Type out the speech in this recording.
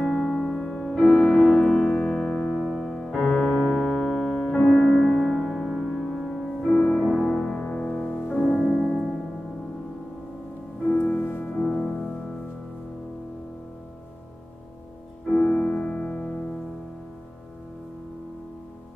(no speech)